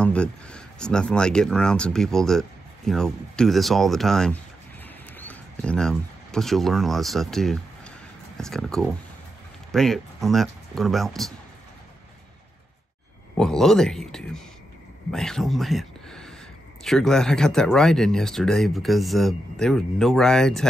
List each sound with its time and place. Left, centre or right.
0.0 s speech: centre
4.8 s a sound: centre
8.4 s speech: centre
13.4 s speech: centre